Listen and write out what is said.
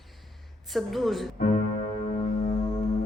Це дуже.